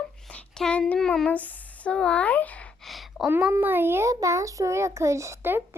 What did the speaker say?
Kendi maması var. O mamayı ben suyla karıştırıp